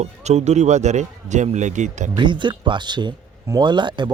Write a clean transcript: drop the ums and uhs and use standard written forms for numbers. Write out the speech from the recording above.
চৌধুরী বাজারে জ্যাম লেগেই থাকে। ব্রিজের পাশে ময়লা এবং